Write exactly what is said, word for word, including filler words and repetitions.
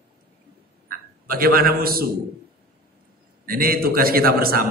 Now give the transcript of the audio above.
Nah, bagaimana musuh? Nah, ini tugas kita bersama.